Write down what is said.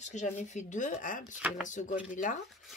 Parce que j'en ai fait deux, hein, parce que la seconde est là.